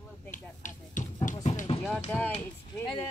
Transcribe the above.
We'll take that, ate. Tapos, Your die is ready.